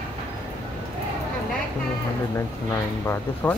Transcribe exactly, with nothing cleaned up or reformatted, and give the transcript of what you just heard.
two hundred ninety-nine baht. This one?